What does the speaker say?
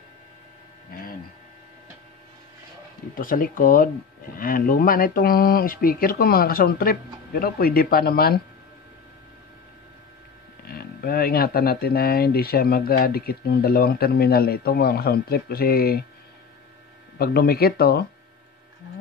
Ayan. Dito sa likod. Ayan, luma na itong speaker ko mga ka-sound trip. Pero pwede pa naman. Ayan, ingatan natin na hindi siya magdikit yung dalawang terminal na ito mga ka-sound trip, kasi pag dumikit to,